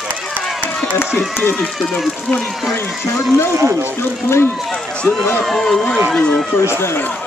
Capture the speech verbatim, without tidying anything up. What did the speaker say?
That's intended for number twenty-three, Jordan Nobles, complete. Good enough for a Roseboro first down.